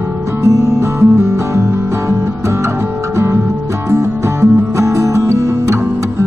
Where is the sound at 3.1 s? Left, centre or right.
Right.